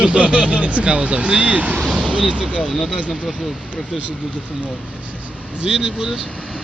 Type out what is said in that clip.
Добре, мені не цікаво зовсім. Приїдь, буде цікаво, надасть нам трохи практичну допомогу. Згідний будеш?